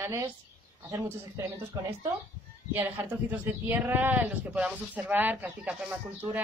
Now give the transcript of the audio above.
A hacer muchos experimentos con esto y a dejar trocitos de tierra en los que podamos observar, practicar permacultura.